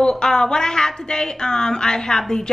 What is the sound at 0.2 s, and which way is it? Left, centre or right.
A woman's voice, left.